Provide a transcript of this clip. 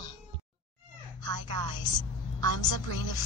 Hi guys. I'm Sabrina.